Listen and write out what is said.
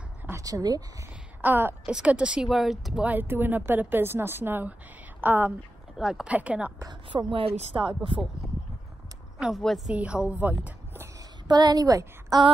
Actually. It's good to see we're doing a bit of business now, like picking up from where we started before with the whole void. But anyway,